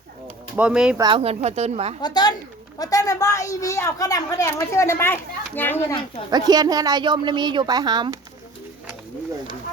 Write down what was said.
บ่มี ไปเอาเฮือนพ่อเติ้นมา พ่อเติ้น พ่อเติ้นไปบ่ อีวีเอาข้าวดำข้าวแดงมาเชิญนะไป ยังอยู่นะ ไปเคียนเฮือนอายมนะมีอยู่ ไปหาม